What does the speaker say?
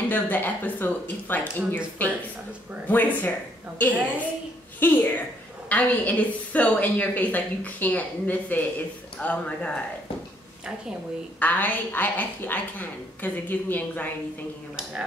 End of the episode, it's like in your face. Winter is here. I mean, and it's so in your face, like you can't miss it. It's, oh my God. I can't wait. I can, because it gives me anxiety thinking about it.